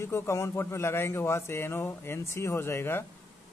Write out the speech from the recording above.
को common port में लगाएंगे, वहाँ से NC हो जाएगा।